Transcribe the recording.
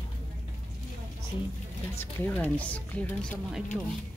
See, that's clearance. Clearance sa mga ito.